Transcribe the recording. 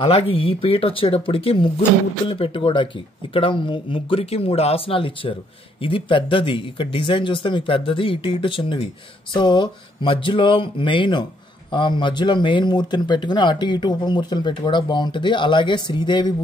అలాగే ఈ పీట వచ్చేటప్పటికి ముగ్గురు మూర్తుల్ని పెట్టుకోవడానికి ఇక్కడ ముగ్గురికి 3 ఆసనాలు ఇచ్చారు. ఇది పెద్దది, ఇక్కడ డిజైన్ చూస్తే మీకు పెద్దది, ఇటు ఇటు చిన్నవి. సో మధ్యలో మెయిన్ మూర్తిని పెట్టుకుని అటు ఇటు ఉపమూర్తులను పెట్టుకోవడానికి బాగుంటుంది. అలాగే శ్రీదేవి.